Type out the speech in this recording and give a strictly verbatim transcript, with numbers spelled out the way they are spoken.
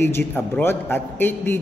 Digit abroad at eight digit.